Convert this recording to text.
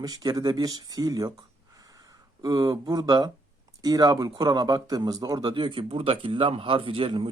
Geride bir fiil yok. Burada İrabul Kur'an'a baktığımızda orada diyor ki buradaki lam harfi cerinin.